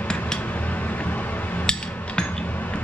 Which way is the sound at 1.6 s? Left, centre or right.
Centre.